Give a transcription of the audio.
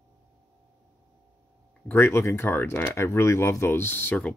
Great looking cards. I really love those circle.